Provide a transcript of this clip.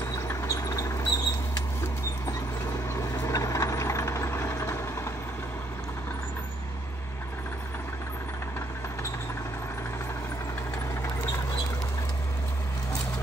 (no speech)